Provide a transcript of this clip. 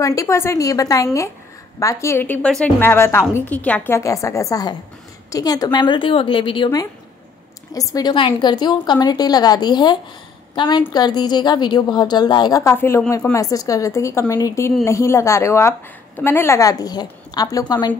20% ये बताएंगे, बाकी 80% मैं बताऊंगी कि क्या क्या कैसा कैसा है, ठीक है। तो मैं मिलती हूँ अगले वीडियो में। इस वीडियो का एंड करती हूँ। कम्युनिटी लगा दी है, कमेंट कर दीजिएगा, वीडियो बहुत जल्द आएगा। काफ़ी लोग मेरे को मैसेज कर रहे थे कि कम्युनिटी नहीं लगा रहे हो आप, तो मैंने लगा दी है, आप लोग कमेंट।